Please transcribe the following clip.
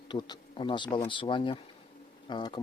Тут у нас балансування.